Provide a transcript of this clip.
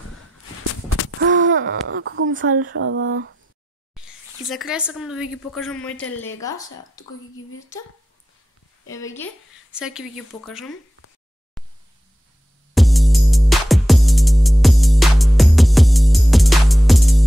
Колку ми фалеше ова. И за крај сакам да ви ги покажам моите лега. Сега тука ќе ги видите. Еве ги. Сега ќе ви ги покажам.